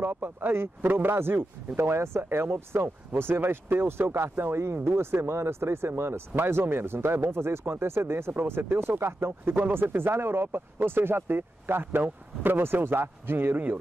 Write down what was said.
Europa aí pro Brasil. Então essa é uma opção. Você vai ter o seu cartão aí em 2 semanas, 3 semanas, mais ou menos. Então é bom fazer isso com antecedência para você ter o seu cartão e quando você pisar na Europa, você já ter cartão para você usar dinheiro em euro.